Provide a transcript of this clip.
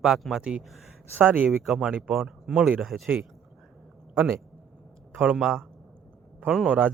પાકમાંથી સારી એવી કમાણી પણ મળી રહે છે અને ફળમાં ફળનો રાજા.